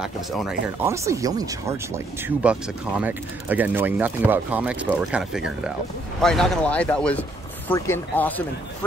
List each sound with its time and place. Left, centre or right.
0.0 s speech: centre